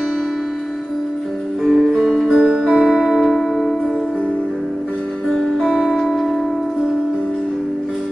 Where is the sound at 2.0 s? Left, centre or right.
Centre.